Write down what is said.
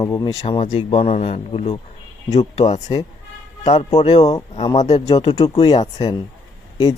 বনভূমি, সামাজিক বনায়নগুলো যুক্ত আছে। তারপরেও আমাদের যতটুকুই আছেন এই।